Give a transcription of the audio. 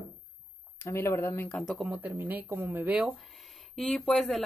A mí la verdad me encantó cómo terminé y cómo me veo. Y pues de la